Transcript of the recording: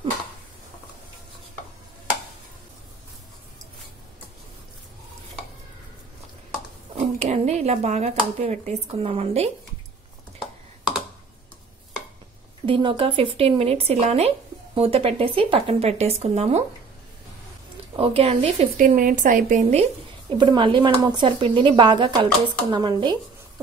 Okay అండి, ఇలా బాగా కలిపి పెట్టేసుకుందామండి. దీన్ని ఒక 15 మినిట్స్ ఇలానే మూత పెట్టేసి పక్కన పెట్టేసుకుందాము. ఓకే అండి, 15 మినిట్స్ అయిపోయింది. ఇప్పుడు మళ్ళీ మనం ఒకసారి పిండిని బాగా కలిపేసుకుందామండి.